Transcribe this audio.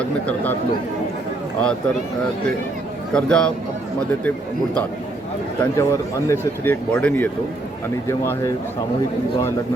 लग्न करतात लोक, तर ते कर्जामध्ये ते बुडतात, त्यांच्यावर अननेसेसरी एक बर्डन येतो आणि जेव्हा हे सामूहिक विवाह लग्न.